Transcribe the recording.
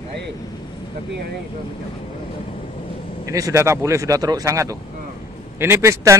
Tapi yang ini sudah macam Ini sudah tak boleh, sudah teruk sangat tuh. Ini piston.